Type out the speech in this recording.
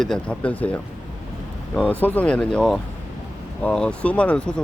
대한 답변서예요. 소송에는요, 수많은 소송.